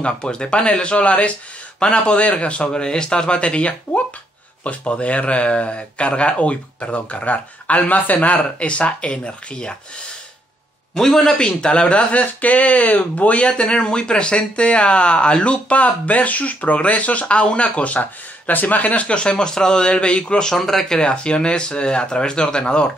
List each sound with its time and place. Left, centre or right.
0.0 s speech: left
11.0 s a man's voice: centre
11.3 s speech: left
12.2 s speech: left
18.5 s speech: left
20.4 s speech: centre